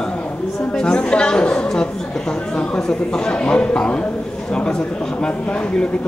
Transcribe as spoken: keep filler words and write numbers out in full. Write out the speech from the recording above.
Sampai Sampai satu sampai satu tahap matang, sampai satu tahap matang bila kita.